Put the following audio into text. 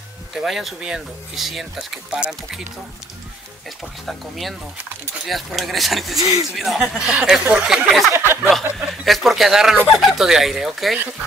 Te vayan subiendo y sientas que paran poquito, es porque están comiendo. Entonces ya después regresan y te siguen subiendo. Es porque agarran un poquito de aire, ¿ok?